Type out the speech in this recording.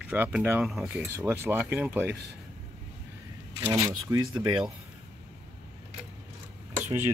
Dropping down. Okay, so let's lock it in place. And I'm going to squeeze the bail. As soon as you